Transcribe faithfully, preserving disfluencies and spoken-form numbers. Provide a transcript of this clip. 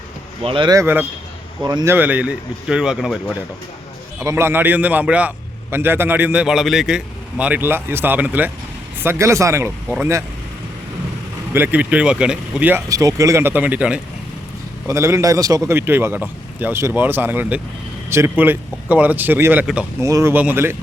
വളരെ വില കുറഞ്ഞ വിലയിൽ വിറ്റൊഴിവാക്കുന്ന പരിപാടി കേട്ടോ. അപ്പോൾ നമ്മൾ അങ്ങാടിയിൽ നിന്ന്, മാമ്പുഴ പഞ്ചായത്ത് അങ്ങാടിയിൽ നിന്ന് വളവിലേക്ക് മാറിയിട്ടുള്ള ഈ സ്ഥാപനത്തിലെ സകല സാധനങ്ങളും കുറഞ്ഞ വിലയ്ക്ക് വിറ്റൊഴിവാക്കുകയാണ്. പുതിയ സ്റ്റോക്കുകൾ കണ്ടെത്താൻ വേണ്ടിയിട്ടാണ്. അപ്പോൾ നിലവിലുണ്ടായിരുന്ന സ്റ്റോക്കൊക്കെ വിറ്റൊഴിവാക്കാം കേട്ടോ. അത്യാവശ്യം ഒരുപാട് സാധനങ്ങളുണ്ട്. ചെരുപ്പുകൾ ഒക്കെ വളരെ ചെറിയ വിലക്ക് കേട്ടോ, നൂറ് രൂപ മുതൽ.